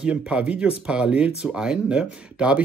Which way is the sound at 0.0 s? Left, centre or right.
Right.